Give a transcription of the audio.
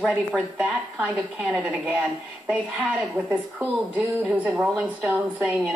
Ready for that kind of candidate again. They've had it with this cool dude who's in Rolling Stone saying, you